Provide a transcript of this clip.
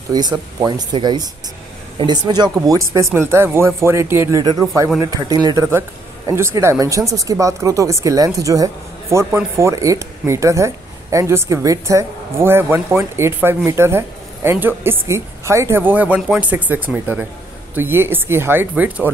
तो ये सब पॉइंट्स थे गाइस। एंड इसमें जो आपको बूट स्पेस मिलता है वो है 488 litre to 513 litre तक। एंड जो इसकी डायमेंशंस उसकी बात करूँ तो इसकी लेंथ जो है 4.48 मीटर है एंड जो इसकी विड्थ है वो है 1.85 मीटर है एंड जो इसकी हाइट है वो है 1.66 मीटर है। तो ये इसकी हाइट, विड्थ और